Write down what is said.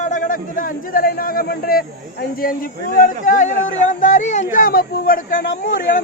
கிடக்குது அஞ்சு தலை நாகம் என்று. அஞ்சு அஞ்சு பூவெடுக்க அயலூர் இழந்தாரி, அஞ்சாம பூவெடுக்க நம்மூர்.